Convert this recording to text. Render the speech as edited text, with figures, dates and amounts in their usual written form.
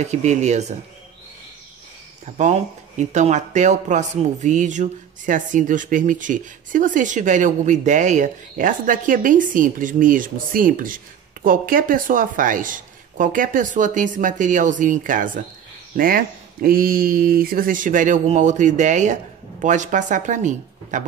Que beleza. Tá bom? Então, até o próximo vídeo, se assim Deus permitir. Se vocês tiverem alguma ideia, essa daqui é bem simples mesmo, simples. Qualquer pessoa faz. Qualquer pessoa tem esse materialzinho em casa, né? E se vocês tiverem alguma outra ideia, pode passar pra mim, tá bom?